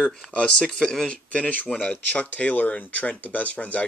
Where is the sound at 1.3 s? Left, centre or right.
Left.